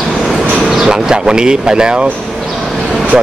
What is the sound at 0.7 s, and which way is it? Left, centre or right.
Speech, centre.